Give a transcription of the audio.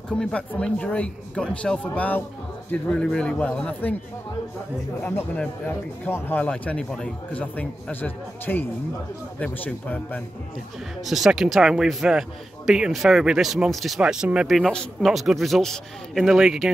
Coming back from injury, got himself about, did really, really well. And I think I'm not going to, I can't highlight anybody because I think as a team they were superb, Ben. It's the second time we've beaten Ferriby this month, despite some maybe not as good results in the league